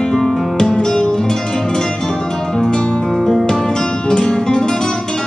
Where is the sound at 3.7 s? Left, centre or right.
Left.